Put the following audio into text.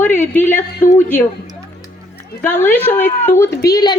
Біля суддів. Залишились тут біля.